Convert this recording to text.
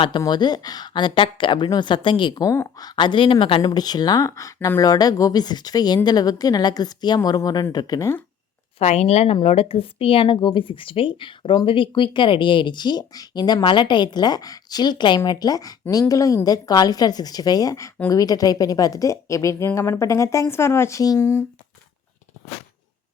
மாற்றும் போது அந்த டக் அப்படின்னு ஒரு சத்தம் கேட்கும். அதுலேயே நம்ம கண்டுபிடிச்சிடலாம் நம்மளோட கோபி 65 எந்த அளவுக்கு நல்லா கிறிஸ்பியாக மொறு மொறுன்னு இருக்குன்னு. ஃபைனலாக நம்மளோட கிறிஸ்பியான கோபி 65 ரொம்பவே குயிக்காக ரெடி ஆகிடுச்சி. இந்த மழை டயத்தில் சில் கிளைமேட்டில் நீங்களும் இந்த காலிஃப்ளவர் 65 உங்கள் வீட்டை ட்ரை பண்ணி பார்த்துட்டு எப்படி இருக்குன்னு கமெண்ட் பண்ணுங்கள். Thanks for வாட்சிங்.